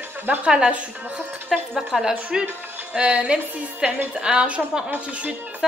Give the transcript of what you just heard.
باقا la chute، واخا قطعت باقا la chute، même si استعملت un shampoing anti-chute.